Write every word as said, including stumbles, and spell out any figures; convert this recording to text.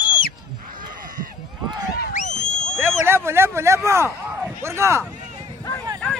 లేపు లేపు లేపు లేపు.